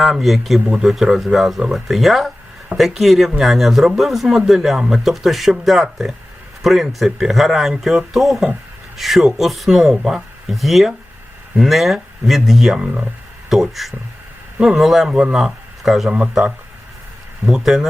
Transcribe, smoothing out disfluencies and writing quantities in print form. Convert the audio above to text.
Які будуть розв'язувати. Я такі рівняння зробив з модулями, тобто, щоб дати, в принципі, гарантію того, що основа є невід'ємною точно. Ну, нулем вона, скажімо так, бути не